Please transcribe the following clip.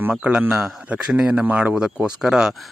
ಮಕ್ಕಳನ್ನು ರಕ್ಷಣೆಯನ್ನು ಮಾಡುವುದಕ್ಕೋಸ್ಕರ.